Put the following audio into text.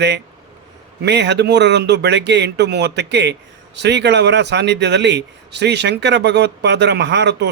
ಮೇ 13ರಂದು ಬೆಳಗ್ಗೆ 8:30ಕ್ಕೆ ಶ್ರೀಗಳವರ ಸಾನ್ನಿಧ್ಯದಲ್ಲಿ ಶ್ರೀ ಶಂಕರ ಭಗವತ್ಪಾದರ.